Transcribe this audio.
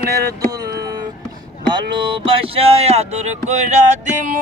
দুল, ভালোবাসায় আদর কইরা দিমু।